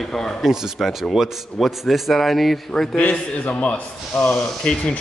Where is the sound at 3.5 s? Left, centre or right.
Left.